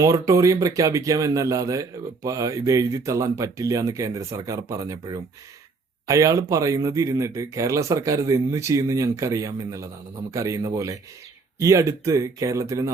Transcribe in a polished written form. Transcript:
Moratorium പ്രഖ്യാപിക്കാം എന്നല്ലാതെ ഇത് എഴുതി തള്ളാൻ പറ്റില്ല എന്ന് കേന്ദ്ര സർക്കാർ പറഞ്ഞപ്പോഴും അയാൾ പറയുന്നത് ഇരുന്നിട്ട് കേരള സർക്കാർ ഇത് എന്ന് ചെയ്യുന്നു ഞങ്ങൾക്കറിയാം എന്നുള്ളതാണ്. നമുക്കറിയുന്ന പോലെ ഈ അടുത്ത് കേരളത്തിൽ